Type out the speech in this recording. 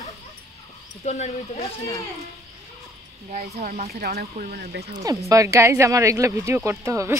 Guys, আমার মাথাটা অনেক পরিমাণে ব্যথা করছে। বাট গাইস, আমার এগুলো ভিডিও করতে হবে।